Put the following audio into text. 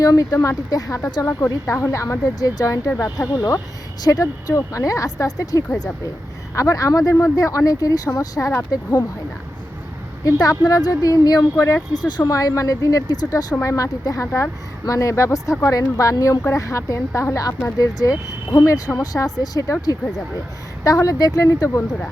নিয়মিত মাটিতে হাঁটাচলা করি তাহলে আমাদের যে জয়েন্টের ব্যথাগুলো সেটা মানে আস্তে আস্তে ঠিক হয়ে যাবে। আবার আমাদের মধ্যে অনেকেরই সমস্যা, রাতে ঘুম হয় না, কিন্তু আপনারা যদি নিয়ম করে কিছু সময় মানে দিনের কিছুটা সময় মাটিতে হাঁটার মানে ব্যবস্থা করেন বা নিয়ম করে হাঁটেন, তাহলে আপনাদের যে ঘুমের সমস্যা আছে সেটাও ঠিক হয়ে যাবে। তাহলে দেখলেনই তো বন্ধুরা।